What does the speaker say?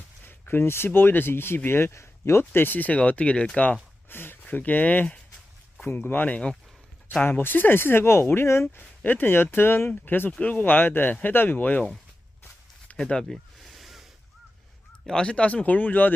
근 15일에서 20일 요때 시세가 어떻게 될까? 그게 궁금하네요. 자, 뭐 시세는 시세고 우리는 여튼 여튼 계속 끌고 가야 돼. 해답이 뭐예요? 해답이 아쉽다 하시면 골물 줘야 돼.